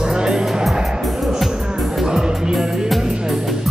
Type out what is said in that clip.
Hacer clic arriba, ahí está.